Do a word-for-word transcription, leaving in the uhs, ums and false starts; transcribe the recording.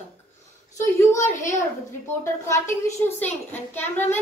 So you are here with reporter Kartik Vishnu Singh and cameraman.